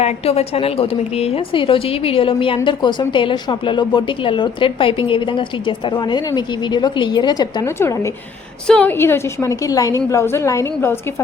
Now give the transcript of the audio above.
Back to our channel Gautami Creations. ఈరోజు ఈ వీడియోలో మీ అందరి కోసం టైలర్ షాప్లలో, బొటిక్లలో థ్రెడ్ పైపింగ్ ఏ విధంగా స్టిచ్ చేస్తారు అనేది నేను మీకు ఈ వీడియోలో క్లియర్గా చెప్తాను, చూడండి. సో ఇది వచ్చేసి మనకి lining blouse. Lining బ్లౌజ్కి